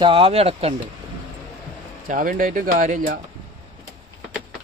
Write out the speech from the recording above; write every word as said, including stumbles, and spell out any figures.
ചാവി അടക്കമുണ്ട്. ചാവി ഉണ്ടായിട്ടും കാര്യമില്ല.